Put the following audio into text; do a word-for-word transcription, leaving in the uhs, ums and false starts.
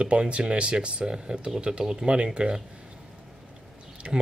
Дополнительная секция. Это вот эта вот маленькая.